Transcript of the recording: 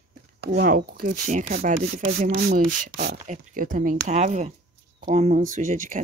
O álcool que eu tinha acabado de fazer uma mancha, ó, é porque eu também tava com a mão suja de